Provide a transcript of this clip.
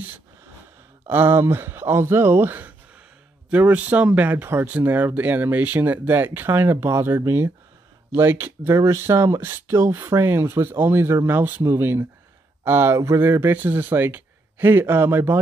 Although there were some bad parts in there of the animation that kind of bothered me. Like, there were some still frames with only their mouths moving, where they were basically just like, hey, my body.